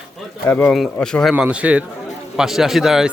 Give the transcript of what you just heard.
এবং অসহায় মানুষের পাশে আসি দাঁড়ায়।